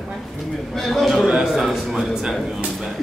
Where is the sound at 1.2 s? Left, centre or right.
Centre.